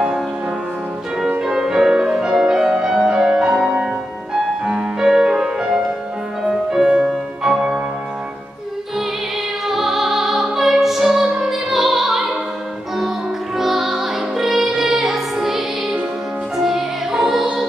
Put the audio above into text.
Неопольщенный мой, о край прелестный, где